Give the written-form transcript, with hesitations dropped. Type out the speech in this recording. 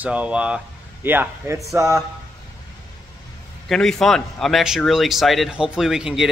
So yeah, it's gonna be fun. I'm actually really excited. Hopefully we can get